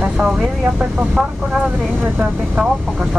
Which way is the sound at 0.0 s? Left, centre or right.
Centre.